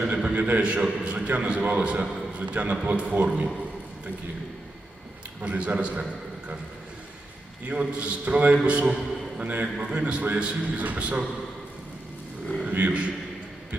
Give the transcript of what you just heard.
Не пам'ятаю, що взуття називалося взуття на платформі. Такі, може, і зараз так кажуть. І от з тролейбусу мене якби винесло, я сів і записав вірш. Під